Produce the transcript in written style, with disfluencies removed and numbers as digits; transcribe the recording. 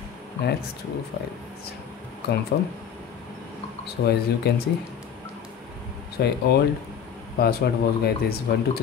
Next 25, confirm. So as you can see, so I old password was guys is 123.